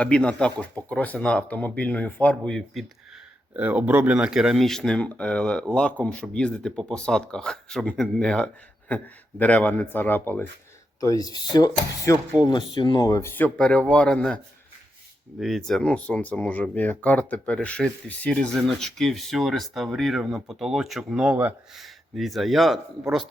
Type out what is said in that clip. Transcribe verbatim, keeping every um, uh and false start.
Кабіна також покрасена автомобільною фарбою, під е, оброблена керамічним е, лаком, щоб їздити по посадках, щоб не, не, дерева не царапались. Тобто все, все повністю нове, все переварене. Дивіться, ну, сонце може б'є, карти перешиті, всі резиночки, все реставрировано, потолочок нове. Дивіться, я просто.